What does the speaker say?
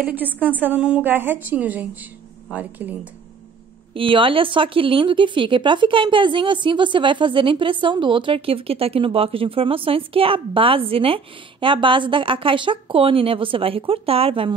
Ele descansando num lugar retinho, gente. Olha que lindo. E olha só que lindo que fica. E pra ficar em pezinho assim, você vai fazer a impressão do outro arquivo que tá aqui no box de informações, que é a base, né? É a base da caixa cone, né? Você vai recortar, vai